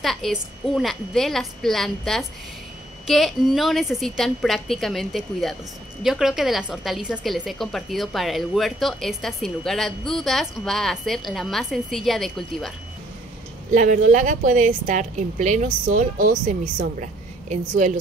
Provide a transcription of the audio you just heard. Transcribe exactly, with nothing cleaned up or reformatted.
Esta es una de las plantas que no necesitan prácticamente cuidados. Yo creo que de las hortalizas que les he compartido para el huerto, esta sin lugar a dudas va a ser la más sencilla de cultivar. La verdolaga puede estar en pleno sol o semisombra, en suelos.